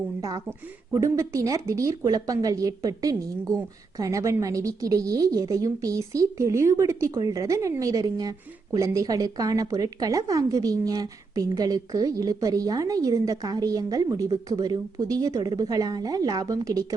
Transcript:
உண்டாகும். குடும்பத்தினர் திடீர் குழப்பங்கள் ஏற்பட்டு நீங்கும். கணவன் மனைவிக்கிடையே எதையும் பேசி தெளிவுபடுத்தி கொள்றது நன்மை தருங்க. குழந்தைகளுக்கான பொருட்களை வாங்குவீங்க. பெண்களுக்கு இழுபறியான இருந்த காரியங்கள் முடிவுக்கு வரும். புதிய தொடர்புகளால லாபம் கிடைக்க.